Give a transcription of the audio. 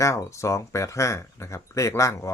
9285 นะครับ เลขล่างออก